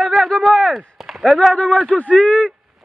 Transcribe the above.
Un vert de moins. Un noir de moins aussi.